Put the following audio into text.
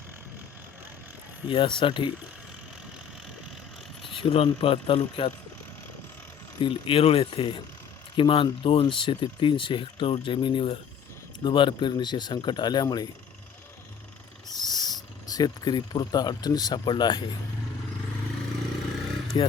यासाठी शिरूर तालुक्यातील येरोळ येथे किमान 200 ते 300 हेक्टर जमिनीवर दुबार पेरणीचे संकट आल्यामुळे शेतकरी पुरता अडचणीत सापडला आहे. या.